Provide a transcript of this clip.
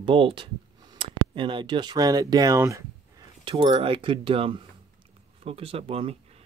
Bolt, and I just ran it down to where I could focus up on me.